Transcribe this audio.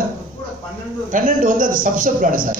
கூட 12. 12 வந்து அது சப்ளாடு சார்.